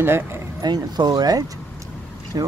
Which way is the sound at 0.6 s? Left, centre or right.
Right.